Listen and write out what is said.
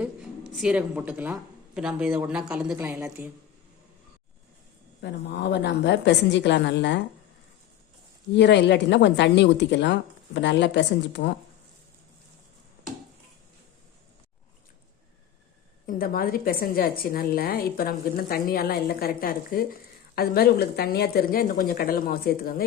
சீரகம் போட்டுக்கலாம். இப்போ நம்ம இதை ஒன்றா கலந்துக்கலாம் எல்லாத்தையும். இப்போ நம்ம மாவை நம்ம பிசைஞ்சிக்கலாம். நல்லா ஈரம் இல்லாட்டினா கொஞ்சம் தண்ணி ஊற்றிக்கலாம். இப்போ நல்லா பிசைஞ்சிப்போம். இந்த மாதிரி பிசைஞ்சாச்சு நல்லா. இப்போ நமக்கு இன்னும் தண்ணியெல்லாம் இல்லை, கரெக்டாக இருக்குது. அது மாதிரி உங்களுக்கு தண்ணியாக தெரிஞ்சால் இன்னும் கொஞ்சம் கடலை மாவு சேர்த்துக்கோங்க.